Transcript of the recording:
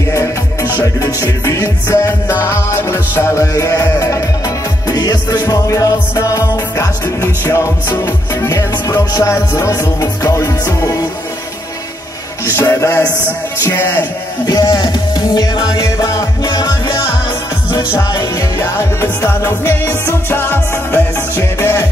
Że gdy cię widzę, nagle szaleję. Jesteś mą wiosną w każdym miesiącu, więc proszę zrozum w końcu, że bez ciebie nie ma nieba, nie ma gwiazd. Zwyczajnie jakby stanął w miejscu czas. Bez ciebie.